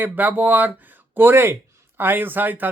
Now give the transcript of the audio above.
ব্যবহার করে আইএসআই।